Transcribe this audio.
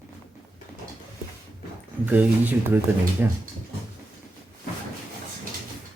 그러니까 여기 20이 들어있다는 얘기죠.